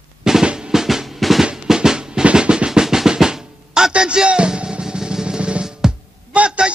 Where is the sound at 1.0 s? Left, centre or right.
Centre.